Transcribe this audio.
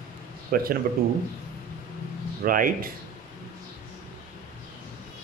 Question number 2, write.